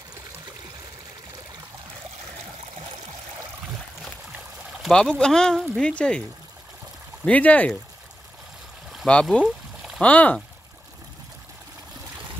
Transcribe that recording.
बाबू हाँ भीज जाए, भीज जाए बाबू। हाँ।